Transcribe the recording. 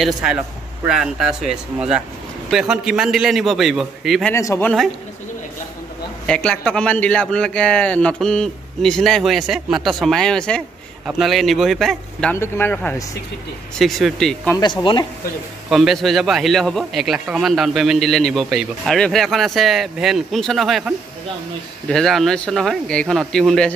এইটো চাই লওক, পূৰা আনটাচ হৈ আছে, মজা। এখন কিমান দিলে নিব পাৰিব? ৰিফাইনেন্স হ'ব নহয়? 1 লাখ টকামান দিলে আপোনালোকে নতুন নিচিনাই হৈ আছে, মাত্ৰ ছমাহে হৈছে, আপোনালোকে নিবহি পায়। দামটো কিমান ৰখা হৈছে? 650। 650। কম বেছ হ'বনে? কম বেছ হৈ যাব, আহিলে হ'ব। 1 লাখ টকামান ডাউন পে'মেণ্ট দিলে নিব পাৰিব। আৰু এইফালে এখন আছে ভেন, কোন চনৰ হয় এখন? 2019 চনৰ হয়। গাড়ীখন অতি সুন্দৰ আছে।